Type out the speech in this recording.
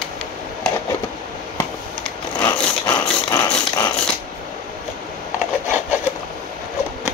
(no speech)